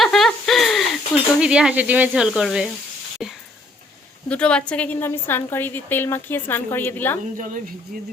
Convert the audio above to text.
ফুলকপি দিয়ে হাঁসের ডিমের ঝোল করবে। দুটো বাচ্চাকে কিন্তু আমি স্নান করিয়ে দিই, তেল মাখিয়ে স্নান করিয়ে দিলাম। জলে ভিজিয়ে।